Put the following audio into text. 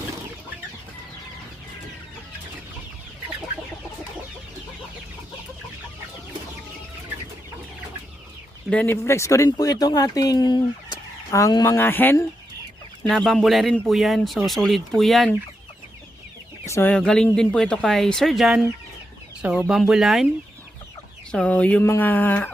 Then i-flex ko din po itong ating ang mga hen na bamboo line rin po yan. So solid po yan. So galing din po ito kay Sir John. So bamboo line. So yung mga